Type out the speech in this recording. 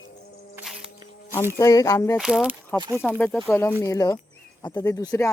आमचं एक आंब्याचं, हापूस आंब्याचं कलम मेलं. आता ते दुसरे.